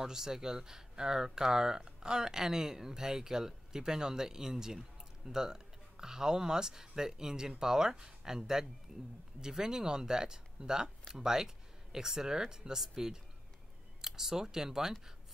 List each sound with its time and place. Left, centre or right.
0.0 s speech: centre